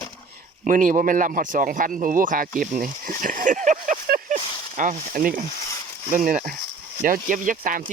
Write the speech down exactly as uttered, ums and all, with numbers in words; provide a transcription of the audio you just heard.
มื้อนี้บ่แม่นลำฮอดสองพันผู้ผู้ขาเก็บนี่ เอาอันนี้ก่อน เริ่มนี่นะ เดี๋ยวเก็บยักสาม